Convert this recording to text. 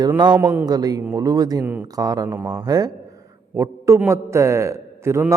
திருநாமங்களை மொழிவதின் காரணமாக ஒட்டுமொத்த.